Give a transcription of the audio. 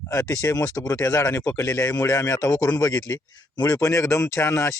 अतिशय मस्त ग्रोथ या झाडाने पकडलेली आहे. मुळे आम्ही आता उकरून बघितली, मुळे पण एकदम छान अशी.